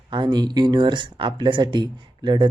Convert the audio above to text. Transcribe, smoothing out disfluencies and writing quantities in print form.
आणि युनिव्हर्स आपल्यासाठी लढत.